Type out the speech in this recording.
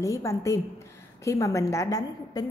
Lý van tim. Khi mà mình đã đánh đánh.